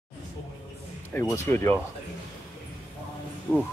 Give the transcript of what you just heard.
Hey, what's good, y'all? Ooh.